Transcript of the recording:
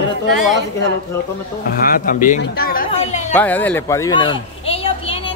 Todo lo hace que se lo tome todo. Ajá, también. Vaya, dele, pues adivine dónde. Ellos vienen.